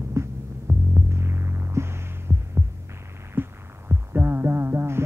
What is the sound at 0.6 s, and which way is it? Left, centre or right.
Throbbing, right.